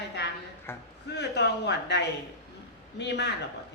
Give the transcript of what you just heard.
อาจารย์ ครับ คือตองวดใดมีมาหรอบ่